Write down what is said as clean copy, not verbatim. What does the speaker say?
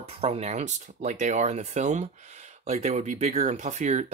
Pronounced like they are in the film. Like, they would be bigger and puffier.